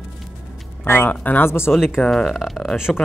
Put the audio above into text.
أنا عايز بس أقول لك شكرا.